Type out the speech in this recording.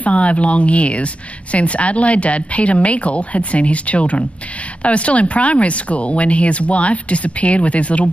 5 long years since Adelaide dad Peter Meikle had seen his children. They were still in primary school when his wife disappeared with his little